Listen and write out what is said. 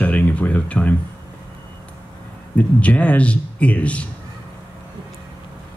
Setting if we have time. Jazz is.